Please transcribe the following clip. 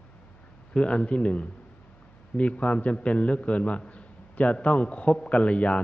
คืออันที่หนึ่ง มีความจำเป็นเหลือเกินว่า จะต้องคบกัลยา